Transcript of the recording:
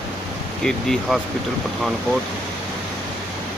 KD hospital Pathankot.